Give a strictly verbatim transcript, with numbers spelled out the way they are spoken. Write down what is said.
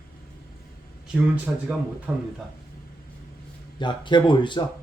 기운차지가 못합니다. 약해 보이죠?